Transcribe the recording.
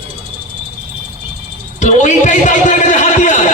তো ওইটাই তো আপনার কাছে হাতিয়ার।